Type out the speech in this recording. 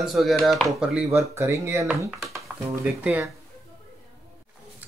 वगैरह properly work करेंगे या नहीं, तो देखते हैं।